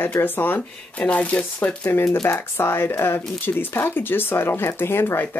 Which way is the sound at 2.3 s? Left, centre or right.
Left.